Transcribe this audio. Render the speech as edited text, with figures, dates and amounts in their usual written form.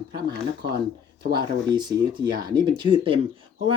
พระมหานครทวารวดีศรีอยุธยานี่เป็นชื่อเต็ม เพราะว่า